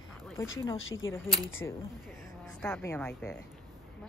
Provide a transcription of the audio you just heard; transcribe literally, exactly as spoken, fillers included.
But you know she get a hoodie too. Okay, well, Stop being like that.